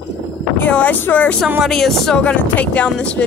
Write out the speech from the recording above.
Yo, I swear somebody is so gonna take down this video.